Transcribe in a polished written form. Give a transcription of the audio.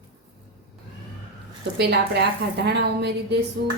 તો પહેલાં આપણે આખા ધાણા ઉમેરી દઈશું.